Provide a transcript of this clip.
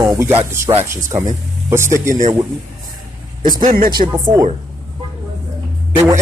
On, we got distractions coming, but stick in there with me. It's been mentioned before. They were